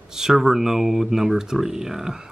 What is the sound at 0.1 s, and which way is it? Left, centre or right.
Speech, centre.